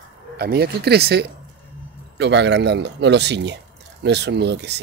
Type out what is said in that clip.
A medida que crece, lo va agrandando, no lo ciñe. No es un nudo que